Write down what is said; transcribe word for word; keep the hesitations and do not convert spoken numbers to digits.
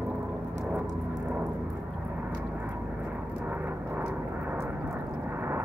(no speech)